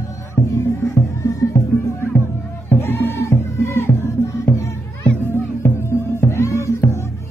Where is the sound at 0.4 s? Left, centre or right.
Left.